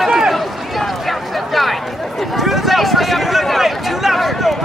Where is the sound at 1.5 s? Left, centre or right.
Centre.